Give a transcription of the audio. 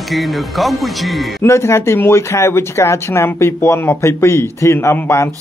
គេនៅកម្ពុជា។ នៅថ្ងៃទី1ខែវិច្ឆិកាឆ្នាំ2022 TNM បាន